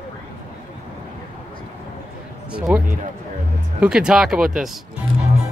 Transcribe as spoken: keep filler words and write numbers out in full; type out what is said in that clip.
So who can talk about this?